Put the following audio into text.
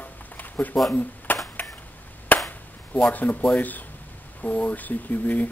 Push button, locks into place for CQB.